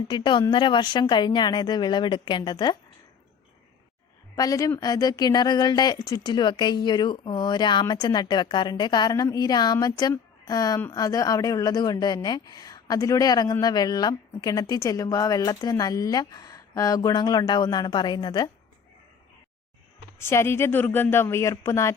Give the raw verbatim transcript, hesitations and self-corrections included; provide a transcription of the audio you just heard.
നട്ടിട്ട് ഒന്നര വർഷം കഴിഞ്ഞാണ് ഇത് വിളവെടുക്കേണ്ടത്. പലരും ഇത് കിണറുകളുടെ ചുറ്റിലുമൊക്കെ ഈ ഒരു രാമച്ചം നട്ട് വെക്കാറുണ്ട്. കാരണം ഈ രാമച്ചം അത് അവിടെ ഉള്ളത് കൊണ്ട് തന്നെ അതിലൂടെ ഇറങ്ങുന്ന വെള്ളം കിണറ്റിൽ ചെല്ലുമ്പോൾ ആ വെള്ളത്തിന് നല്ല ഗുണങ്ങളുണ്ടാവുമെന്നാണ് പറയുന്നത്. ശരീര ദുർഗന്ധം, വിയർപ്പ്.